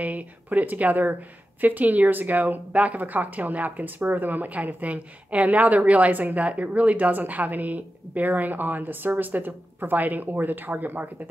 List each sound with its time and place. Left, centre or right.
0.0 s speech: right